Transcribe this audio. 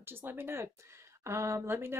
Just let me know. Let me know.